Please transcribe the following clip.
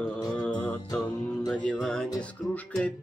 Вот он на диване с кружкой.